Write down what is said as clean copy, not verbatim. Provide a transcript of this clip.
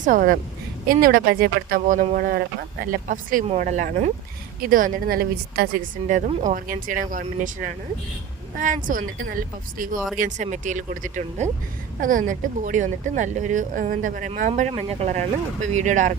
സ്വാഗതം. ഇന്നിവിടെ പരിചയപ്പെടുത്താൻ പോകുന്ന മോഡൽ പറയുമ്പോൾ നല്ല പഫ് സ്ലീവ് മോഡലാണ്. ഇത് വന്നിട്ട് നല്ല വിചിത്ര സിക്സിന്റെതും ഓർഗൻസയുടെ കോമ്പിനേഷനാണ്. ഹാൻഡ്സ് വന്നിട്ട് നല്ല puff sleeve organza material കൊടുത്തിട്ടുണ്ട്. അത് വന്നിട്ട് ബോഡി വന്നിട്ട് നല്ലൊരു എന്താ പറയുക, മാമ്പഴം മഞ്ഞ കളറാണ്. ഇപ്പോൾ വീഡിയോ.